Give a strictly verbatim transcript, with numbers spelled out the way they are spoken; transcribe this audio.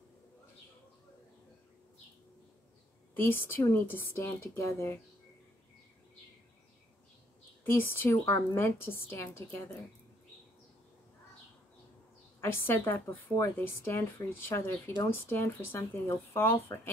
These two need to stand together. These two are meant to stand together. I said that before. They stand for each other. If you don't stand for something, you'll fall for